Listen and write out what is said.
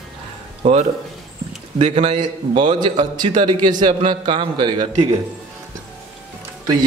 और देखना ये बहुत ही अच्छी तरीके से अपना काम करेगा, ठीक है। तो।